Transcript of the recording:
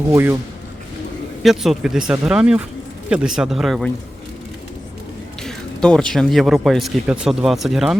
Вагою 550 грамів, 50 гривень. Торчин європейський 520 грамів.